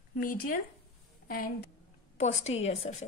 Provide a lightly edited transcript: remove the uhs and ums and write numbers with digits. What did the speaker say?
Medial and posterior surface.